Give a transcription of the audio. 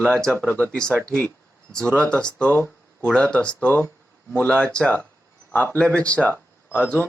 मुलाच्या प्रगतीसाठी झुरत असतो, कुढत असतो. मुलाच्या आपल्यापेक्षा अजून.